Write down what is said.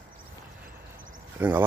Venga, va.